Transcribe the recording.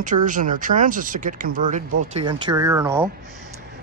And their transits that get converted, both the interior and all.